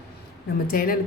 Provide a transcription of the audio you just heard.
நம்ம சேனலுக்கு.